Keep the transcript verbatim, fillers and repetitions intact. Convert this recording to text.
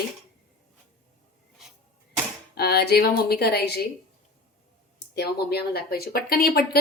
अं, जेव्हा मम्मी करायची तेव्हा मम्मी आम्हाला दाखवायची, पटकन ये, पटकन.